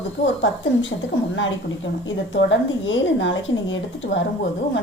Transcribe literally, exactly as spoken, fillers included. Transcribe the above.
அதுக்கு ஒரு பத்து நிமிஷத்துக்கு முன்னாடி குடிக்கணும். இதை தொடர்ந்து ஏழு நாளைக்கு நீங்கள் எடுத்துகிட்டு வரும்போது உங்கள்